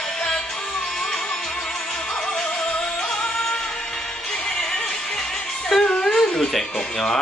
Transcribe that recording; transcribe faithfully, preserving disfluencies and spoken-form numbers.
Aduh, cengkoknya.